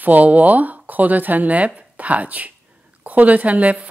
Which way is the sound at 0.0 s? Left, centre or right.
Right.